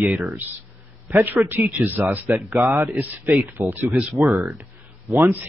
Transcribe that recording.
Petra teaches us that God is faithful to His word. Once